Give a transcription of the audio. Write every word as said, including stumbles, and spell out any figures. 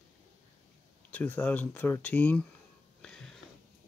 two thousand thirteen.